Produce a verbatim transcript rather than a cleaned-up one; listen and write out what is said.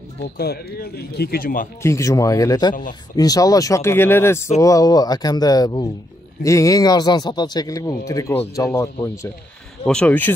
Футболка кийинки жума. Кийинки жумага келет, э? Иншалла, ушул жака келерсиз. Ооба, ооба, акамда бул эң эң арзан сатат шекилди бул трико Жалал Абад боюнча. Ошо үч жүз.